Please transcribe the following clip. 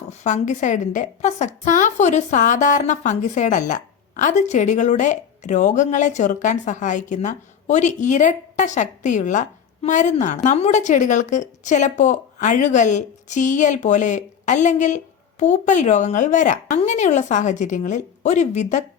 ഫംഗിസൈഡിന്റെ പ്രസക്തി. സാഫ് ഒരു സാധാരണ ഫംഗിസൈഡ് അല്ല. അത് ചെടികളുടെ രോഗങ്ങളെ ചെറുക്കാൻ സഹായിക്കുന്ന ഒരു ഇരട്ട ശക്തിയുള്ള മരുന്നാണ്. നമ്മുടെ ചെടികൾക്ക് ചിലപ്പോൾ അഴുകൽ, ചീയൽ പോലെ അല്ലെങ്കിൽ പൂപ്പൽ രോഗങ്ങൾ വരാം. അങ്ങനെയുള്ള സാഹചര്യങ്ങളിൽ ഒരു വിദഗ്ധ